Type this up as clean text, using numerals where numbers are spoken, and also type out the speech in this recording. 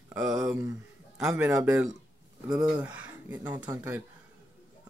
I haven't been updated. Getting all tongue-tied.